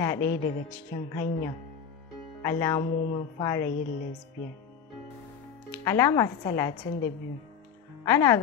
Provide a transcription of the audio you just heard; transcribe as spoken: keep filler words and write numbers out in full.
Ɗaya daga cikin hanyar alamomin fara yin lesbian. Alama ta talatin da biyu, ana.